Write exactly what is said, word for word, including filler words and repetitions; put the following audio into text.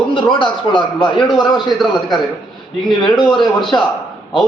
ಒಂದು ರೋಡ್ ಹಾಕ್ಸ್ಕೊಳ್ಳಾಗಿಲ್ವಾ? ಎರಡೂವರೆ ವರ್ಷ ಇದ್ರಲ್ಲ ಅಧಿಕಾರಿಗಳು. ಈಗ ನೀವು ಎರಡೂವರೆ ವರ್ಷ.